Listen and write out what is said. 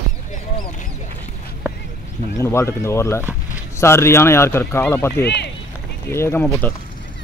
இன்னும் 3 பால் இருக்குது இந்த ஓவரில். சரியான யாருக்கார் காலை பார்த்து வேகமாக போட்டார்.